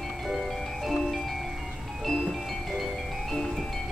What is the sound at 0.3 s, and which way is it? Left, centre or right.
Music, centre.